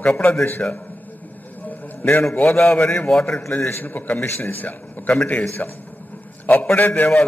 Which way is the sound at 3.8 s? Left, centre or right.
Left.